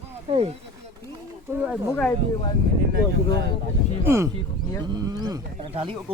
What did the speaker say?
ဟေးကိုမိုးကိုင်ပြေပါကိုတို့ ဒါလေးကို။